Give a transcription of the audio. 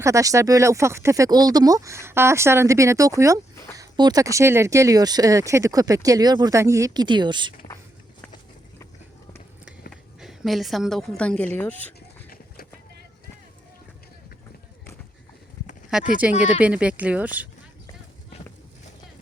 Arkadaşlar böyle ufak tefek oldu mu ağaçların dibine dokuyorum. Buradaki şeyler geliyor, kedi köpek geliyor, buradan yiyip gidiyor. Melisam da okuldan geliyor. Hatice yenge de beni bekliyor.